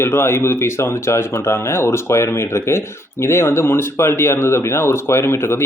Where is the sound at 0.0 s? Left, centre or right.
Left.